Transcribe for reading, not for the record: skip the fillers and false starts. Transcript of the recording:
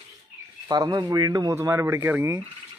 പറന്ന് വീണ്ടും മൂത്തുമാരെ പിടിക്കിറങ്ങി.